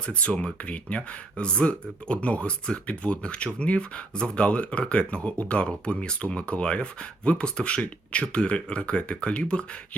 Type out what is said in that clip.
27 квітня з одного з цих підводних човнів завдали ракетного удару по місту Миколаїв, випустивши 4 ракети «Калібр».